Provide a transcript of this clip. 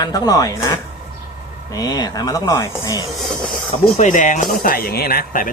สักหน่อยนะ นี่ใส่มันสักหน่อยนี่ ผักบุ้งไฟแดงมันต้องใส่อย่างนี้นะใส่ไป